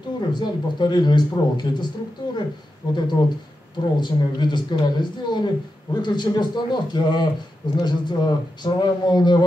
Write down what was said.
Взяли, повторили из проволоки эти структуры, вот эту вот проволочину в виде спирали сделали, выключили установки, а, значит, шаровая молния.